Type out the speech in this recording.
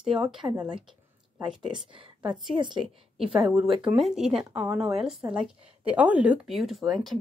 They are kind of like this. But seriously, if I would recommend either Anna or Elsa, like, they all look beautiful and can